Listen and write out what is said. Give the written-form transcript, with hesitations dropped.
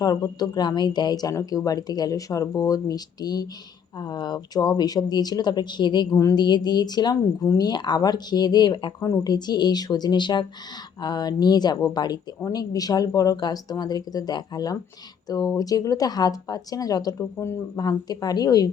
শরবত তো গ্রামেই দেয় জানো, কেউ বাড়িতে গেলে শরবত, মিষ্টি, চপ এসব দিয়েছিলো। তারপরে খেয়ে দিয়ে ঘুম দিয়ে দিয়েছিলাম, ঘুমিয়ে আবার খেয়ে দিয়ে এখন উঠেছি। এই সজনে শাক নিয়ে যাব বাড়িতে। অনেক বিশাল বড় গাছ, তোমাদেরকে তো দেখালাম। তো যেগুলোতে হাত পাচ্ছে না, যতটুকুন ভাঙতে পারি ওই।